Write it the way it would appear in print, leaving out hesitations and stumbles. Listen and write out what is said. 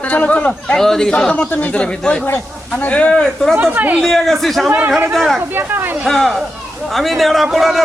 চলো চলো, একদম জায়গা মতো নিয়ে চলো, ওই ঘরে। এই তোরা তো ফুল নিয়ে গেছিস, আমার ঘরে দেখ। হ্যাঁ, আমি নেড়া পোড়ানো।